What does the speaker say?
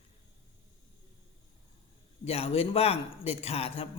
อย่าเว้นว่างเด็ดขาดครับ